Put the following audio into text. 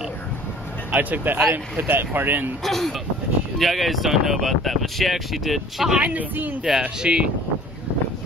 I took that. I didn't put that part in. Y'all guys don't know about that, but she actually did. She Behind the scenes. Yeah, she.